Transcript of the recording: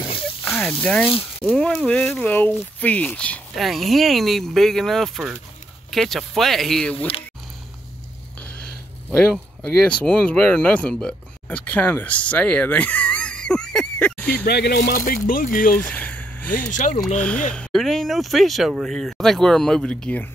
Ah, dang. One little old fish. Dang, he ain't even big enough for catch a flathead with. Well, I guess one's better than nothing, but that's kind of sad. Ain't it? Keep bragging on my big bluegills. We ain't showed them none yet. There ain't no fish over here. I think we'll move it again.